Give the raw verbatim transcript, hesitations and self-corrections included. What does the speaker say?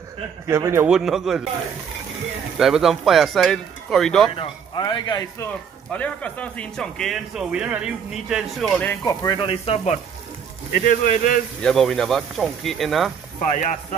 Kevin, your wood not good. That was on fireside curry duck. Alright guys, so all the customers seen chunky, and so we didn't really need to show all the incorporate all this stuff, but it is what it is. Yeah, but we never chunky in a fireside.